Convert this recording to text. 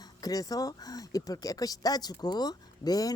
그래서 잎을 깨끗이 따주고 맨.